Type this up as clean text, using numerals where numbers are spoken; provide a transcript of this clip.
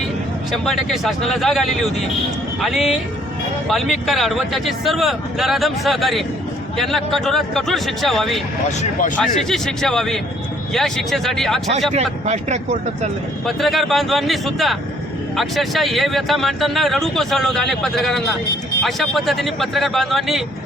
100% शासनाला जाग आलेली होती आणि वाल्मिक कराड व त्याचे सर्व नराधम सहकारी यांना कठोरात कठोर शिक्षा व्हावी, फाशीची शिक्षा व्हावी. या शिक्षेसाठी अक्षरशः फास्ट ट्रॅक कोर्टात चाललंय. पत्रकार बांधवांनी सुद्धा अक्षरशः हे व्यथा मांडताना रडू कोसळलं होतं अनेक पत्रकारांना. अशा पद्धतीने पत्रकार बांधवांनी.